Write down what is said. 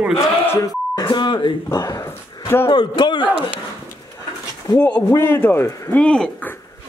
Want to touch your dirty. Bro, go! What a weirdo! Walk!